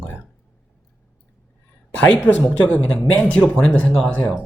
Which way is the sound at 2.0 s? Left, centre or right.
Left.